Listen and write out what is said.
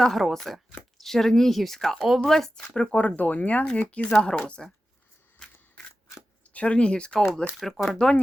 Загрози. Чернігівська область, прикордоння. Які загрози? Чернігівська область, прикордоння.